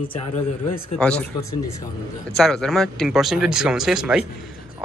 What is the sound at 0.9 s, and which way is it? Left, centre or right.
Speech, centre.